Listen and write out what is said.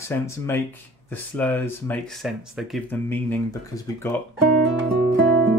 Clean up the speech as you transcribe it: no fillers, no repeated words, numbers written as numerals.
Accents make the slurs make sense. They give them meaning because we got.